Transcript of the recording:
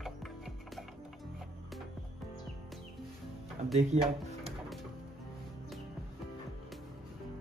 अब देखिए आप।